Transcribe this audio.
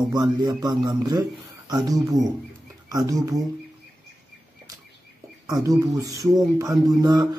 ꯂꯦꯞꯄ ꯉꯝꯗ꯭ꯔꯦ꯫ ꯑꯗꯨꯕꯨ ꯆꯣꯡ ꯐꯟꯗꯨꯅ꯫